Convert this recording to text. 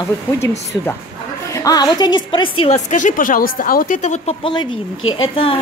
Выходим сюда. А, вот я не спросила, скажи, пожалуйста, а вот это вот по половинке, это...